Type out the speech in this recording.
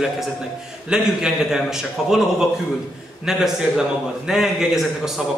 Gyülekezetnek. Legyünk engedelmesek, ha valahova küld, ne beszéld le magad, ne engedj ezeknek a szavaknak.